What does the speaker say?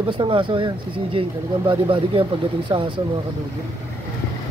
Labas ng aso, ayan, si CJ. Talagang body-body ko yan pagdating sa aso, mga kadugo.